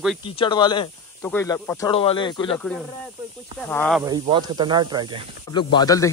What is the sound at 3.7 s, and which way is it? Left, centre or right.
Speech, centre.